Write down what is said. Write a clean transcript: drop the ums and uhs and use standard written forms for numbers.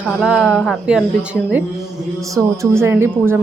చాలా హ్యాపీ అనిపించింది. సో చూసేయండి పూజ.